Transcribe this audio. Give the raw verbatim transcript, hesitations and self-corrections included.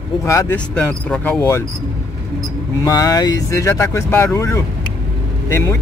Urrar desse tanto, trocar o óleo. Mas ele já tá com esse barulho tem muito.